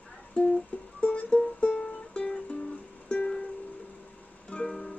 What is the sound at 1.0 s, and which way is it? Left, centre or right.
Music, left.